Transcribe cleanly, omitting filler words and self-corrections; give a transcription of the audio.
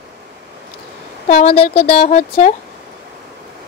তো আমাদেরকেও দেওয়া হচ্ছে।